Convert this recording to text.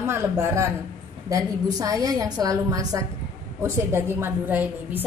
Lebaran, dan ibu saya yang selalu masak osek daging Madura ini. Bisa.